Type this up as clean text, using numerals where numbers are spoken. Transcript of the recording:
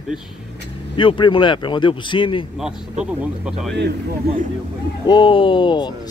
Isso. E o primo Leper, Amadeu Puccini? Nossa, todo mundo passava ali. O